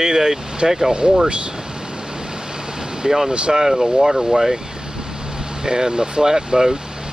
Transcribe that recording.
They'd take a horse, be on the side of the waterway, and the flatboat.